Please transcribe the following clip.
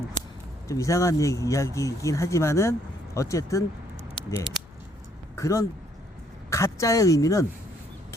좀 이상한 이야기이긴 하지만은 어쨌든 네, 그런 가짜의 의미는.